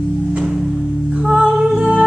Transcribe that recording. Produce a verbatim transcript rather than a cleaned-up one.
Come.